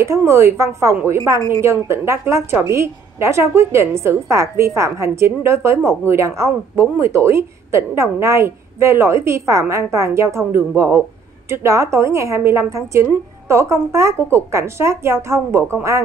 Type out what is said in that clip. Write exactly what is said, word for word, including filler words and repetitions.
Tháng mười, Văn phòng Ủy ban Nhân dân tỉnh Đắk Lắk cho biết đã ra quyết định xử phạt vi phạm hành chính đối với một người đàn ông bốn mươi tuổi, tỉnh Đồng Nai về lỗi vi phạm an toàn giao thông đường bộ. Trước đó, tối ngày hai mươi lăm tháng chín, tổ công tác của Cục Cảnh sát Giao thông Bộ Công an.